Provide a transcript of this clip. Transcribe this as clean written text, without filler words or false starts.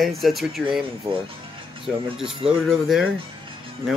That's what you're aiming for. So I'm going to just float it over there, and I